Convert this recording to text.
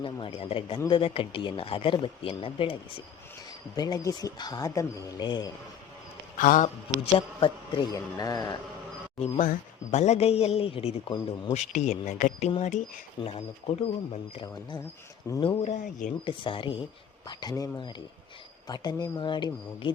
ಮಾಡಿ, ಅಂದರೆ ಗಂಧದ ಕಡ್ಡಿಯನ್ನು, ಅಗರಬತ್ತಿಯನ್ನು ಬೆಳಗಿಸಿ. ಬೆಳಗಿಸಿ ಆದ ಮೇಲೆ ಆ ಭುಜಪತ್ರೆಯನ್ನು ನಿಮ್ಮ ಬಲಗೈಯಲ್ಲಿ ಹಿಡಿದುಕೊಂಡು ಮುಷ್ಟಿಯನ್ನು ಗಟ್ಟಿ ಮಾಡಿ ನಾನು ಕೊಡುವ ಮಂತ್ರವನ್ನು 108 ಸಾರಿ ಪಠನೆ ಮಾಡಿ. ಪಠನೆ ಮಾಡಿ ಮುಗಿದ.